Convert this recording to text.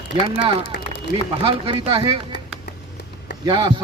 यांना मी बहाल करीत आहे. या.